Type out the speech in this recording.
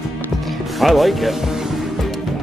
I like it.